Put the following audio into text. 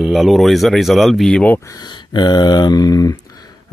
La loro resa dal vivo.